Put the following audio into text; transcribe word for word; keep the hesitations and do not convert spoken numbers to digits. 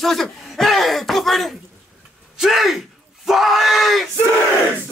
Hey, go Brandon! G five six.